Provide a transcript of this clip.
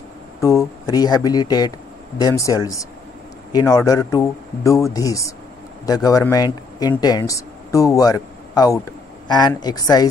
To rehabilitate themselves. In order to do this, the government intends to work out an excise.